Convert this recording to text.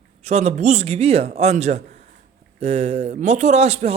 Şu anda buz gibi ya anca. Motor aç bir.